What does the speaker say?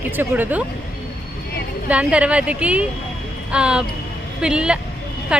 ఎక్కించకూడదు. దాని తర్వాతకి పిల్ల.